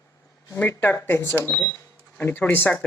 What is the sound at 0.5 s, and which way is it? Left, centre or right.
Speech, left.